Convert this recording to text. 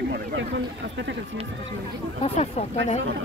Aspetta che il signore sta facendo il video. Passa sotto adesso.